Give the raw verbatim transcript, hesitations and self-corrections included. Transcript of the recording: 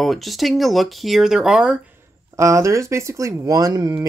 Just taking a look here, there are, uh, there is basically one